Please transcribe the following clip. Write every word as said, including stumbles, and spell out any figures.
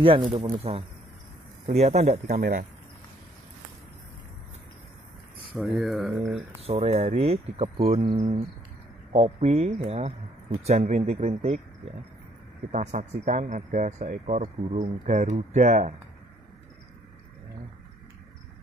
Itu pemirsa. Kelihatan enggak di kamera? Saya ini sore hari di kebun kopi ya, hujan rintik-rintik ya. Kita saksikan ada seekor burung Garuda. Ya.